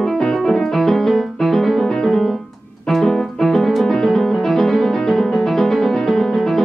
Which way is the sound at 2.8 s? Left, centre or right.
Centre.